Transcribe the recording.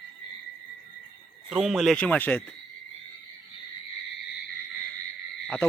सर्व मल्याचे मासे आहेत. आता.